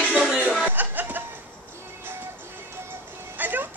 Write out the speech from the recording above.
Balloon. I don't.